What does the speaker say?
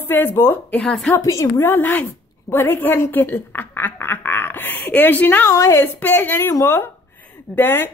Facebook, it has happened in real life. But they can't get if she not on his page anymore, then.